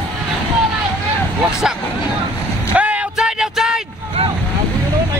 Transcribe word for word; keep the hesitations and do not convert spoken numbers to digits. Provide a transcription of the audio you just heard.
Wasak. Hey, outside, outside!